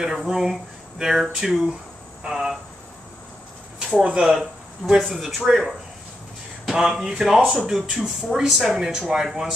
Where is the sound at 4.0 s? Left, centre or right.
Centre.